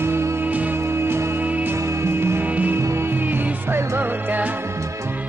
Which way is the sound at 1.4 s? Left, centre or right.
Right.